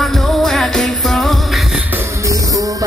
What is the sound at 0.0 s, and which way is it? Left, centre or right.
Music, centre.